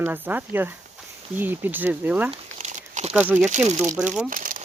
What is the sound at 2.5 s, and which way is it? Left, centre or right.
Crumpling, right.